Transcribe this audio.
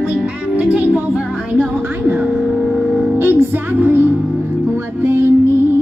We have to take over. I know, I know exactly what they need.